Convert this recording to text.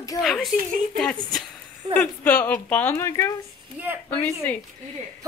How does he eat that stuff? The Obama ghost? Yep. Let me see. Eat it.